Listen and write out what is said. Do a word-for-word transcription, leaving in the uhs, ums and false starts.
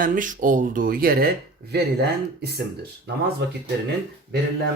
Olduğu yere verilen isimdir. Namaz vakitlerinin belirlenmiş